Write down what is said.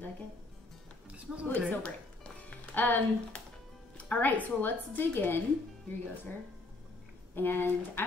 Like it? It smells okay. Ooh, it's so bright. All right, so let's dig in. Here you go, sir. And I'm